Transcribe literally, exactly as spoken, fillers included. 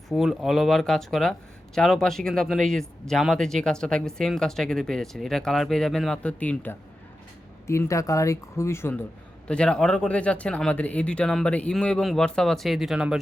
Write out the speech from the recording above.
ফুল all over কাজ করা। চারপাশে কিন্তু আপনারা এই যে জামাতে যে কাজটা থাকবে সেম কাজটা কিন্তু পেয়ে যাচ্ছেন। এটা কালার পেয়ে যাবেন মাত্র তিনটা, তিনটা কালারই খুবই সুন্দর। তো যারা অর্ডার করতে চাচ্ছেন আমাদের এই দুইটা নাম্বারে ইমো এবং হোয়াটসঅ্যাপ আছে, এই দুইটা নাম্বার।